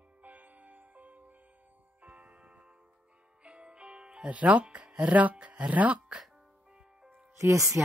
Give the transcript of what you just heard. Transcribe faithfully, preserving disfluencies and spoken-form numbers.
Rak, rak, rak. Lees jy?